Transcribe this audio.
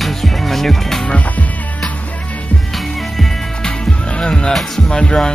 This is from my new camera. And that's my drawing.